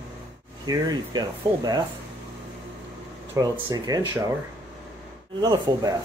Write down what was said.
Here you've got a full bath, toilet, sink, and shower, and another full bath.